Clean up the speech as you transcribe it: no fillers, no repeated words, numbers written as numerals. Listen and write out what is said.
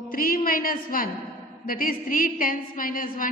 3 minus 1, that is 3 tens minus 1.